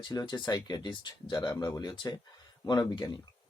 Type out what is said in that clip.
ছিল হচ্ছে সাইকিয়াট্রিস্ট, যারা আমরা বলি হচ্ছে মনোবিজ্ঞানী।